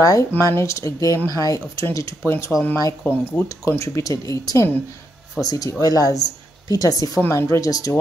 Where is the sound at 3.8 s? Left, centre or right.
Left.